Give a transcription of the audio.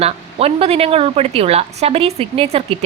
9 ഇനങ്ങൾ ഉൾപ്പെടുത്തിയുള്ള Sabari signature kit.